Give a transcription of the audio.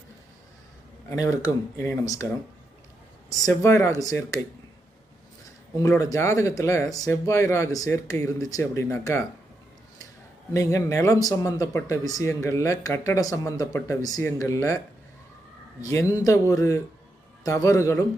அனைவருக்கும் இனிய நமஸ்காரம். செவ்வாய் ராகு சேர்க்கை. உங்களோட ஜாதகத்தில் செவ்வாய் ராகு சேர்க்கை இருந்துச்சு அப்படின்னாக்கா, நீங்கள் நிலம் சம்பந்தப்பட்ட விஷயங்களில், கட்டட சம்பந்தப்பட்ட விஷயங்களில் எந்த ஒரு தவறுகளும்